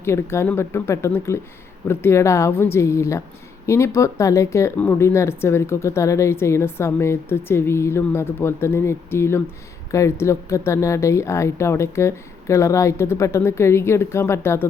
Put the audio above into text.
എടുക്കാനും പറ്റും, പെട്ടെന്ന് വൃത്തികേടാവും ചെയ്യില്ല. ഇനിയിപ്പോൾ തലയ്ക്ക് മുടി നരച്ചവർക്കൊക്കെ തല ഡൈ ചെയ്യുന്ന സമയത്ത് ചെവിയിലും അതുപോലെ തന്നെ നെറ്റിയിലും കഴുത്തിലൊക്കെ തന്നെ ഡൈ ആയിട്ട് അവിടെയൊക്കെ കളറായിട്ട് അത് പെട്ടെന്ന് കഴുകിയെടുക്കാൻ പറ്റാത്ത.